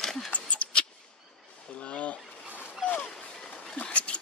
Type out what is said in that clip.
Là.